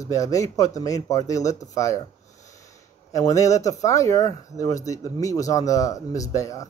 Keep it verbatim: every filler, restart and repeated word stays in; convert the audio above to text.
They put the main part, they lit the fire. And when they lit the fire, there was the, the meat was on the Mizbeach.